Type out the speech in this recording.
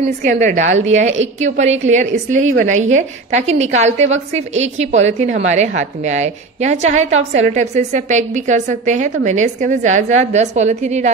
इसके अंदर डाल दिया है। एक के ऊपर एक लेयर इसलिए ही बनाई है ताकि निकालते वक्त सिर्फ एक ही पॉलिथीन हमारे हाथ में आए। यहाँ चाहे तो आप सेलोटेप से इसे पैक भी कर सकते हैं। तो मैंने इसके अंदर ज्यादा से ज्यादा 10 पॉलिथीन ही डाल।